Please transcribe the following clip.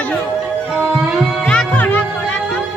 রাখো রাখো রাখো।